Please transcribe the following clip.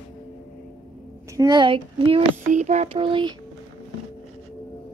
Can the viewers see properly?